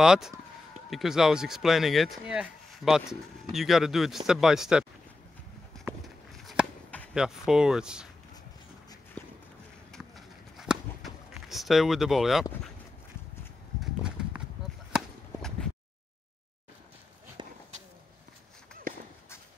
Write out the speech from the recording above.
Lot because I was explaining it. Yeah. But you got to do it step by step. Yeah, forwards. Stay with the ball, yeah.